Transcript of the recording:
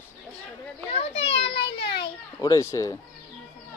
উড়াইছে।